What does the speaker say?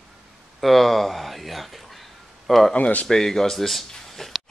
Oh, yuck. Alright, I'm going to spare you guys this.